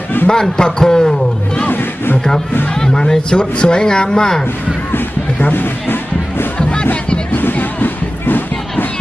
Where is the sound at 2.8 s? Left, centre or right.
Left.